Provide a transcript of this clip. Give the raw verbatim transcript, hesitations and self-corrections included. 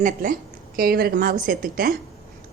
கிண்ணத்தில் கேழ்வரகு மாவு சேர்த்துக்கிட்டேன்.